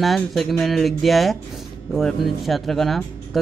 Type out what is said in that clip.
है, जैसे कि मैंने लिख दिया है, और अपने छात्र का नाम।